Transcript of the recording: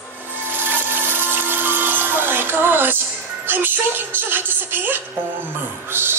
My God, I'm shrinking. Shall I disappear? Almost.